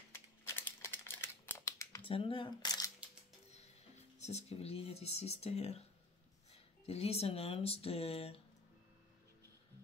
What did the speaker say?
Sådan der. Så skal vi lige have de sidste her. Det er lige så nærmest.